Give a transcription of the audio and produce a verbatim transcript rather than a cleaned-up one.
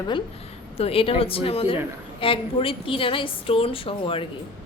তো এটা হচ্ছে আমাদের এক ভরি তিন আনা স্টোন সহ আর কি।